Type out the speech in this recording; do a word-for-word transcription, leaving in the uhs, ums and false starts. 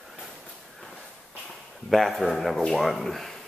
Bathroom number one.